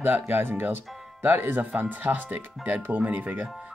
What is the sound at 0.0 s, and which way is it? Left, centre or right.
Speech, right.